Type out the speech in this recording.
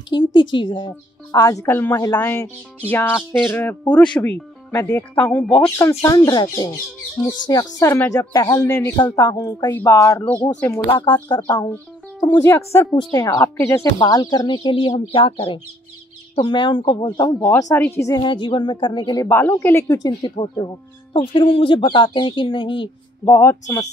कीमती चीज़ है। आजकल महिलाएं या फिर पुरुष भी मैं देखता हूँ बहुत कंसर्न रहते हैं। मुझसे अक्सर मैं जब टहलने निकलता हूँ, कई बार लोगों से मुलाकात करता हूँ, तो मुझे अक्सर पूछते हैं आपके जैसे बाल करने के लिए हम क्या करें। तो मैं उनको बोलता हूँ बहुत सारी चीज़ें हैं जीवन में करने के लिए, बालों के लिए क्यों चिंतित होते हो? तो फिर वो मुझे बताते हैं कि नहीं, बहुत समस्या।